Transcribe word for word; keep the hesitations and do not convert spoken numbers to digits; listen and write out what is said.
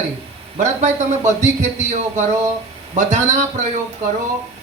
ભરતભાઈ, તમે બધી ખેતીઓ કરો, બધાના પ્રયોગ કરો.